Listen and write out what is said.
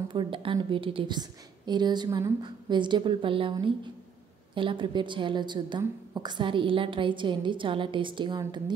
Food and beauty tips. ఈరోజు మనం vegetable పలావ్ని ఎలా ప్రిపేర్ చేయాలో చూద్దాం. ఒకసారి ఇలా ట్రై చేయండి, చాలా టేస్టీగా ఉంటుంది.